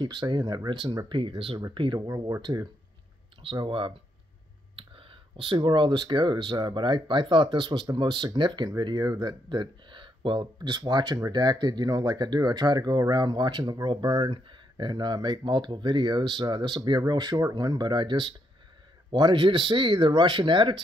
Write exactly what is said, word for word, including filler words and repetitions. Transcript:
Keep saying that, rinse and repeat. This is a repeat of World War Two. So uh, we'll see where all this goes. Uh, but I, I thought this was the most significant video that, that, well, just watching Redacted, you know, like I do. I try to go around watching the world burn and uh, make multiple videos. Uh, this will be a real short one, but I just wanted you to see the Russian attitude.